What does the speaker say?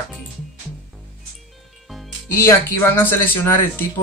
Aquí. Y aquí van a seleccionar el tipo